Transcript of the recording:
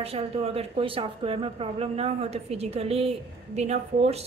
साल तो अगर कोई सॉफ्टवेयर में प्रॉब्लम ना हो तो फिजिकली बिना फोर्स।